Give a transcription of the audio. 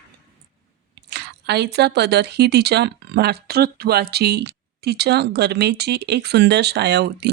आईचा पदर ही तिच्या मातृत्वाची, तिच्या गरमेची एक सुंदर छाया होती.